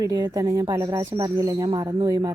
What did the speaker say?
വീഡിയോയിൽ തന്നെ ഞാൻ പല പ്രാവശ്യം പറഞ്ഞില്ലേ ഞാൻ മറന്നുപോയി.